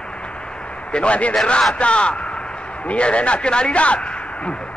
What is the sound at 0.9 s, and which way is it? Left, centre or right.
A man's voice, left.